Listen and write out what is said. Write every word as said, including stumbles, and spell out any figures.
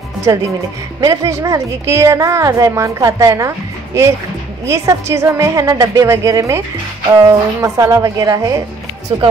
जल्दी मिले। मेरे फ्रिज में हर क्योंकि है ना रहमान खाता है ना, ये ये सब चीज़ों में है ना, डब्बे वगैरह में आ, मसाला वगैरह है, सूखा।